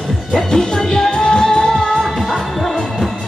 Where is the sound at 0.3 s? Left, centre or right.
Centre.